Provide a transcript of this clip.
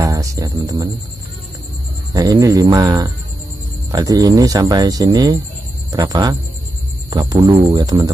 Ya teman-teman. Nah, ini 5. Berarti ini sampai sini berapa? 20 ya teman-teman.